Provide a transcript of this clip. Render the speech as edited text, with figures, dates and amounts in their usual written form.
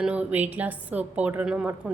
ನಾನು weight loss ಪೌಡ್ರನ್ನು ಮಾಡ್ಕೊಂಡು.